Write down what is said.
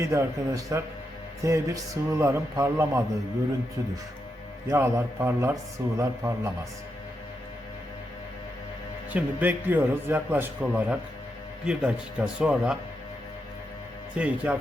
Neydi arkadaşlar? T1 sıvıların parlamadığı görüntüdür. Yağlar parlar, sıvılar parlamaz. Şimdi bekliyoruz. Yaklaşık olarak bir dakika sonra T2.